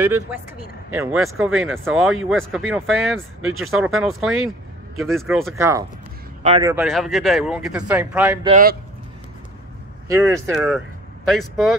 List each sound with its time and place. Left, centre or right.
0.0 s speech: centre
5.6 s speech: centre
6.4 s speech: right
6.7 s speech: centre
8.5 s speech: right
10.0 s speech: centre